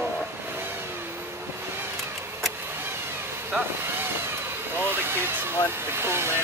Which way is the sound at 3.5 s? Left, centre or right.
Right.